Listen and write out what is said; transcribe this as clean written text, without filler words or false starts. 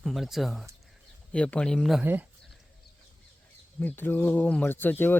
મરચાં એ પણ એમના હે. મિત્રો, મરચાં કેવા.